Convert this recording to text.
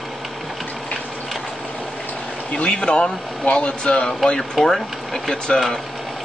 You leave it on while you're pouring. It gets.